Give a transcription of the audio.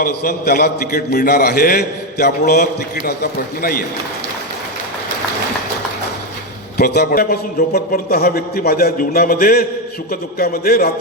असन त्याला तिकीट मिळणार आहे, त्यामुळं तिकिटाचा प्रश्न नाही आहे. प्रतापासून झोपतपर्यंत हा व्यक्ती माझ्या जीवनामध्ये सुखदुःखामध्ये रात्री.